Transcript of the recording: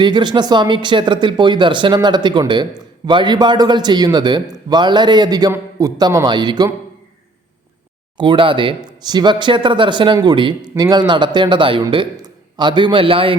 ശ്രീകൃഷ്ണസ്വാമി ക്ഷേത്രത്തിൽ പോയി ദർശനം നടത്തിക്കൊണ്ട് വഴിപാടുകൾ ചെയ്യുന്നത് വളരെയധികം ഉത്തമമായിരിക്കും. കൂടാതെ ശിവക്ഷേത്ര ദർശനം കൂടി നിങ്ങൾ നടത്തേണ്ടതായുണ്ട്. അതുമല്ല.